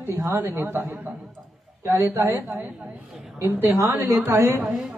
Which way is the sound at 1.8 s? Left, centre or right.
Right.